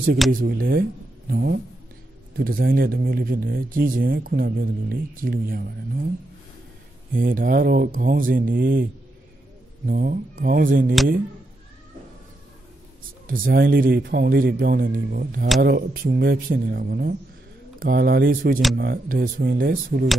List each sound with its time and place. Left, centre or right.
0.3 s speech: right
7.2 s speech: right
9.8 s speech: right
13.3 s speech: right